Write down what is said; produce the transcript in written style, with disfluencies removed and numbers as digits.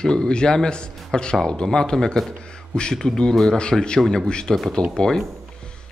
žemės atšaldo. Matome, kad už šitų durų yra šalčiau negu šitoj patalpoj.